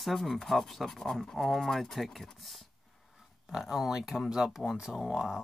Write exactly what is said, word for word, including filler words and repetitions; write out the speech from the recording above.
Seven pops up on all my tickets, but only comes up once in a while.